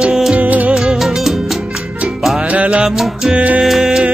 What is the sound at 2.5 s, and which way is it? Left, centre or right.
Music, right.